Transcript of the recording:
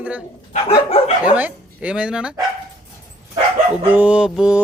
ఏమైంది నాన్న? అబ్బో అబ్బో.